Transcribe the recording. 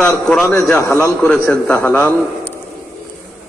তার কোরআনে যা হালাল করেছেন তা হালাল।